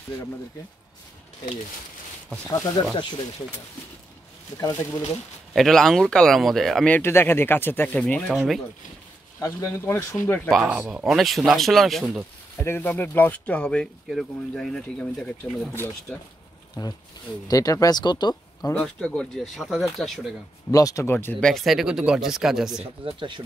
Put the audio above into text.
আপনাদেরকে এই যে 7400 টাকা শাড়িটা। কালারটা কি বলে দাও? এটা হলো আঙ্গুর কালারের মধ্যে। আমি একটু দেখা দিই কাছে একটা মিনিট কামাল ভাই। কাজগুলো কিন্তু অনেক সুন্দর একটা কাজ। বাবা অনেক সুন্দর, আসলে অনেক সুন্দর। এটা কিন্তু আপনার ব্লাউজটা হবে কিরকম আমি জানি না ঠিক, আমি দেখাচ্ছি আপনাদের ব্লাউজটা। তো এটার প্রাইস কত? ব্লাউজটা গর্জিয়াস 7400 টাকা। ব্লাউজটা গর্জিয়াস, ব্যাক সাইডে কিন্তু গর্জিয়াস কাজ আছে। 7400।